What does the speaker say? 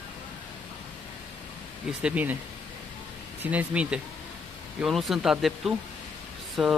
Este bine. Țineți minte, eu nu sunt adeptul să